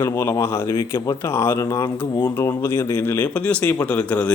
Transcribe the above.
மூலமாக அறிவிக்கப்பட்டு 6439 என்ற எண்ணிலே பதிவு செய்யப்பட்டிருக்கிறது.